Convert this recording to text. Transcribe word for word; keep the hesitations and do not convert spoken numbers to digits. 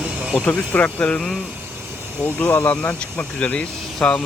Otobüs duraklarının olduğu alandan çıkmak üzereyiz. Sağımızda.